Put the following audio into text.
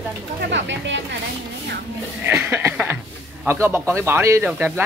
Có cái bọc đen đen là đây nó nhỏ. Ờ, cứ bọc còn cái bỏ đi được.